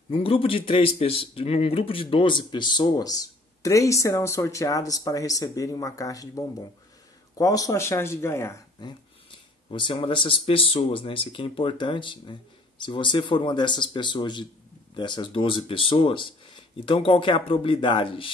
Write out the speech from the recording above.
Num grupo de 12 pessoas, 3 serão sorteadas para receberem uma caixa de bombom. Qual a sua chance de ganhar, né? Você é uma dessas pessoas, né? Isso aqui é importante, né? Se você for uma dessas pessoas, dessas 12 pessoas, então qual que é a probabilidade?